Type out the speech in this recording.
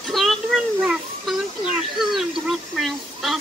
Ceridwen will stamp your hand with my